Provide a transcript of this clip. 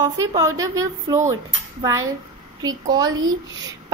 Coffee powder will float while Treaclemoon